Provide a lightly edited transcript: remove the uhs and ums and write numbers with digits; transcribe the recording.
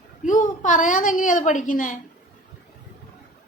യോ, പറയാതെ എങ്ങനെയാ അത് പഠിക്കുന്നേ?